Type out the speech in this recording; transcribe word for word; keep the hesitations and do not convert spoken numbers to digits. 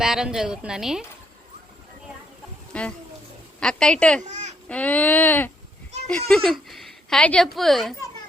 బేరం జరుగుతుందని. ఆ, అక్క ఇటు. ఆ. హాయ్ చెప్పు.